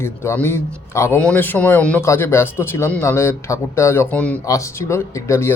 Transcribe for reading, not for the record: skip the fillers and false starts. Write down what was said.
কিন্তু আমি আগমনের সময় অন্য কাজে ব্যস্ত ছিলাম, নাহলে ঠাকুরটা যখন আসছিল একডালিয়া।